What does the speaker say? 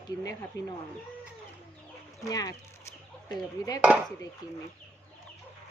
กินเด้อค่ะพี่น้อง ยาก เติบอยู่เด้อกว่าสิได้กินนี่